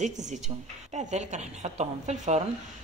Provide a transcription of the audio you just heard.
زيت الزيتون. بعد ذلك راح نحطهم في الفرن.